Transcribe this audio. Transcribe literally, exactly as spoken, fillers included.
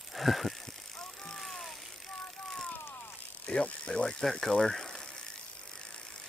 Yep, they like that color.